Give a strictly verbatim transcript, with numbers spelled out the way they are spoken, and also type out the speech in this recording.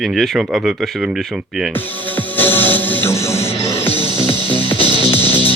pięćdziesiąt A D T siedemdziesiąt pięć.